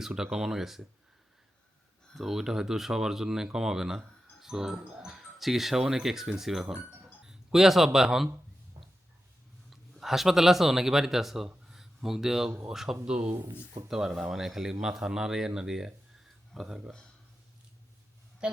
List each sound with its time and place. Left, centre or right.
0.0 s speech: centre
2.1 s speech: centre
4.8 s speech: right
5.0 s speech: centre
9.6 s speech: centre
18.4 s a sound: centre